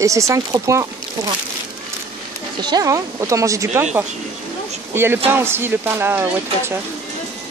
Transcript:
Et c'est 5 points pour un. C'est cher, hein? Autant manger du pain, quoi. Et il y a le pain aussi, le pain là, Weight Watcher.